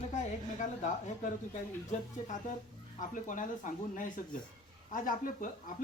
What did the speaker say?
काय एकमेकाला हे करत काय इज्जतचे खातर आपले कोणाला सांगून नाही सकत. आज आपले.